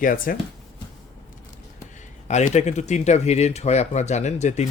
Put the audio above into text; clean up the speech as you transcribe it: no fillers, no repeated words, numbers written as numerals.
আছে। আর এটা কিন্তু তিনটা ভেরিয়েন্ট হয়, আপনারা জানেন যে।